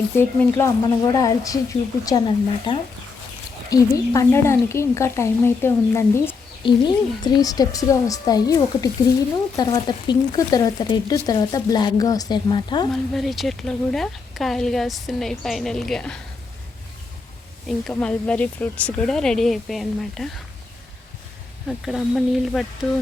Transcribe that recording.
ఎగ్జైట్మెంట్లో అమ్మను కూడా అరిచి చూపించాను అనమాట. ఇవి పండడానికి ఇంకా టైం అయితే ఉందండి. ఇవి 3 స్టెప్స్గా వస్తాయి. ఒకటి గ్రీను, తర్వాత పింక్, తర్వాత రెడ్, తర్వాత బ్లాక్గా వస్తాయి అన్నమాట. మల్బరీ చెట్లు కూడా కాయలు కాస్తున్నాయి ఫైనల్గా. ఇంకా మల్బరీ ఫ్రూట్స్ కూడా రెడీ అయిపోయాయి అన్నమాట. అక్కడ అమ్మ నీళ్ళు పడుతూ.